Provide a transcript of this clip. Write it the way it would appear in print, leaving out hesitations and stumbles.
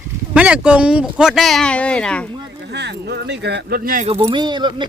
มันจะกงโคตรได้อ้ายเอ้ยนะ ห้างรถนี่ก็รถใหญ่ก็บ่มีรถนี่